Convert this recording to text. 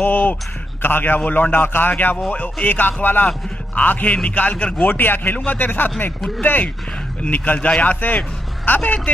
कहा गया वो लौंडा, कहा गया वो एक आंख वाला? आंखें निकाल कर गोटियां खेलूंगा तेरे साथ में कुत्ते, निकल जा यहाँ से। अबे।